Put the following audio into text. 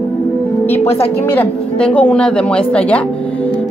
Y pues aquí miren, tengo una de muestra ya.